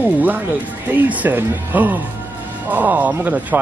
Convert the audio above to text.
that looks decent. Oh, I'm gonna try.